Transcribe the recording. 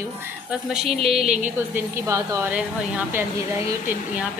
बस मशीन ले ही लेंगे, कुछ दिन की बात और है। और यहाँ पे अंधेरा है, यहाँ पे।